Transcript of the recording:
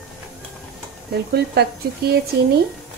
बिल्कुल पक चुकी है चीनी।